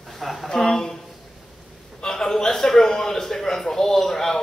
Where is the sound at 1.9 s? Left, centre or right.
Centre.